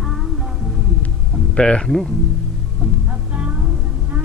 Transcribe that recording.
Perno.